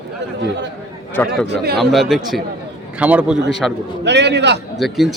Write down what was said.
জি, চট্টগ্রাম। আমরা দেখছি খামার উপযোগী সারগুলো যে কিনছে।